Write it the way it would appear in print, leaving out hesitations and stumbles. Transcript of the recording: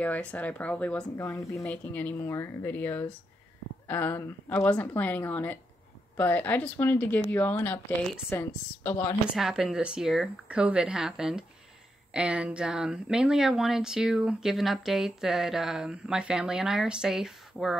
I said I probably wasn't going to be making any more videos. I wasn't planning on it, but I just wanted to give you all an update since a lot has happened this year. COVID happened, and mainly I wanted to give an update that my family and I are safe. We're